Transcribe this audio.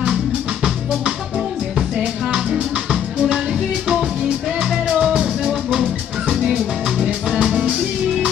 Vou voltar pro meu cerrado, por ali ficou quem temperou meu amor, você meu essa alegria.